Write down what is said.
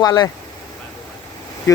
วันเลย